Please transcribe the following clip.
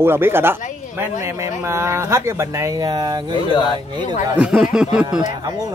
Là biết rồi đó. Mấy anh em hết cái bình này nghỉ được rồi, nghỉ được rồi. Không uống.